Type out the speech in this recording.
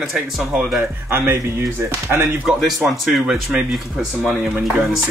Take this on holiday and maybe use it. And then you've got this one too, which maybe you can put some money in when you go in the sea.